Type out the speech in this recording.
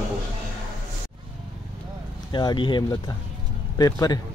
आ गई हेमलता। पेपर।